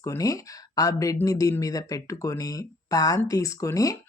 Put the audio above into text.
ఆ బ్రెడ్ని దీని మీద పెట్టుకొని ప్యాన్ తీసుకొని.